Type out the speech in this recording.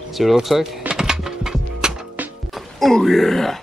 See what it looks like? Oh yeah!